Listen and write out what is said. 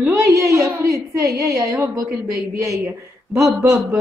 Ejja, ejja, Fritz, ejja, ejja, jħobbok il-baby, ejja. Bab, bab.